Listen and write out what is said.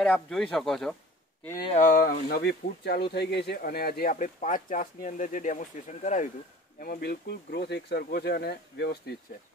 આપ જોઈ શકો છો કે નવી ફૂટ ચાલુ થઈ ગઈ છે અને આજે આપણે 5 ચાસની અંદર જે ડેમોન્સ્ટ્રેશન કરાવ્યું હતું એમાં બિલકુલ ગ્રોથ એક સરખો છે અને વ્યવસ્થિત છે.